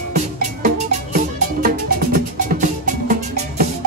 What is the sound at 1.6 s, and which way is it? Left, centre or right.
Music, right.